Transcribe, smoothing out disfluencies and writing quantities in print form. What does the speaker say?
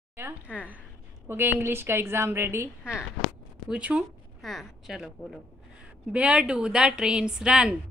हाँ। हो गया इंग्लिश का एग्जाम रेडी? हाँ। पूछूं? हाँ। चलो बोलो। Where do the trains run?